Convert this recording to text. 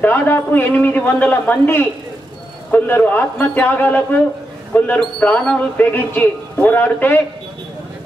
దాదాపు 800 మంది కొందరు ఆత్మత్యాగాలకు, కొందరు ప్రాణాలు తెగించి పోరాడితే.